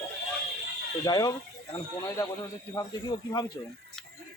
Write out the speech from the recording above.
তো যাই হোক, এখন প্রণয়দা বসে বসে কী ভাবছে, কি ভাবছো?